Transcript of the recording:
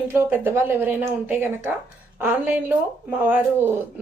ఇంట్లో పెద్దవాళ్ళు ఎవరైనా ఉంటే కనుక ఆన్లైన్లో మా వారు